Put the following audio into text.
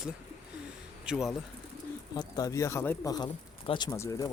Cuvalı. Hatta bir yakalayıp bakalım. Kaçmaz öyle.